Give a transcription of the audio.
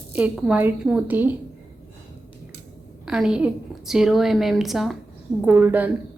एक व्हाईट मोती आणि एक 0 mmचा गोल्डन.